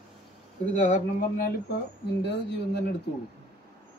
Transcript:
ഒരു ഉദാഹരണം പറഞ്ഞാൽ ഇപ്പോൾ നിന്റെ ജീവിതം തന്നെ എടുത്തോളൂ.